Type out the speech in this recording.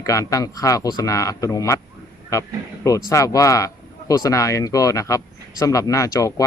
การตั้งค่าโฆษณาอัตโนมัติครับโปรดทราบว่าโฆษณาเองก็นะครับสำหรับหน้าจอกว้าง